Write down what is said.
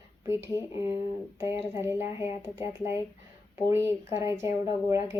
पीठ हे तयार झालेलं आहे. आता त्यातला एक पोळी करायचा एवढा गोळा घ्यायचा.